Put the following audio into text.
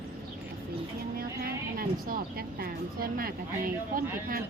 เป็นเพียงแนวทางเท่านั้น ชอบจั่งตาม ส่วนมากก็ให้คนที่ผ่าน